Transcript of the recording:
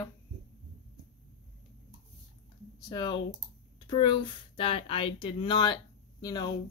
So, to prove that I did not, you know,